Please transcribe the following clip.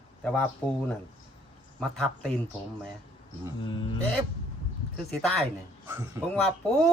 แต่ว่าปูนั่นมาทับตีนผมแหม เจ็บคือสีใต้เนี่ย ผมว่าปู